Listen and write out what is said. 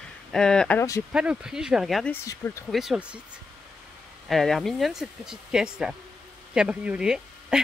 Alors, j'ai pas le prix, je vais regarder si je peux le trouver sur le site. Elle a l'air mignonne cette petite caisse là, cabriolet.